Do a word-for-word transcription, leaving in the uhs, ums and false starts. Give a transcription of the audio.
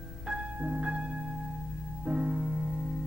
(no speech)